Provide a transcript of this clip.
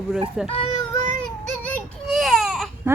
Burası.